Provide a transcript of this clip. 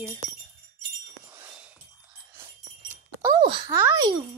Oh, hi.